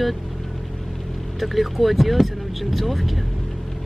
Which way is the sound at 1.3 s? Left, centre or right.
Centre.